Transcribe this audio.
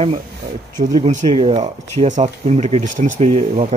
चौधरी गुंड से 6 या 7 किलोमीटर के डिस्टेंस पे ये वाक़।